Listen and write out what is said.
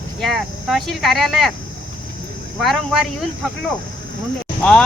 या तहसील कार्यालयात वारंवार येऊन थकलो.